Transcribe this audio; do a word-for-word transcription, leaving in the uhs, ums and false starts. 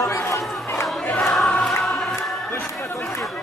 Moi, je suis pas tenté.